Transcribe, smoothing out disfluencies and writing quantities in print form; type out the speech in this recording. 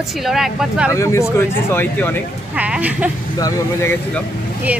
ছিল ওরা একমাত্র আমি মিস করেছি সবাইকে অনেক। হ্যাঁ, কিন্তু আমি অন্য জায়গায় ছিলাম।